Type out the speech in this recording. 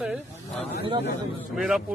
Mirapur.